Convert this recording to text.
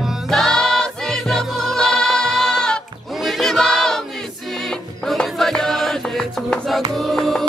Ndasize vuba umwijima wo mw'isi no mw'ipfa ryanje tuza.